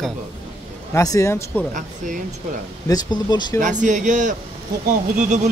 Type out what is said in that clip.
Nasiya ham chiqaveradi. Nasiyaga ham chiqaveradi. Necha pulni bo'lishi kerak? Nasiyaga Qo'qon hududi.